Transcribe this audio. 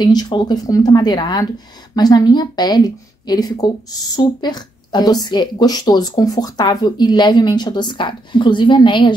Tem gente que falou que ele ficou muito amadeirado, mas na minha pele ele ficou super gostoso, confortável e levemente adocicado. Inclusive a Neia